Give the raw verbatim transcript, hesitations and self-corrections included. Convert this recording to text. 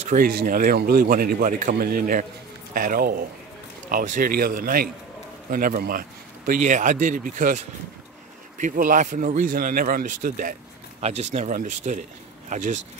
Crazy now. They don't really want anybody coming in there at all. I was here the other night. But never mind. But yeah, I did it because people lie for no reason. I never understood that. I just never understood it. I just